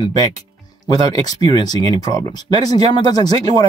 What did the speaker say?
Back without experiencing any problems. Ladies and gentlemen, that's exactly what